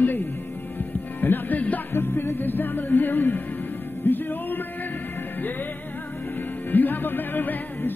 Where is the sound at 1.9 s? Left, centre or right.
Left.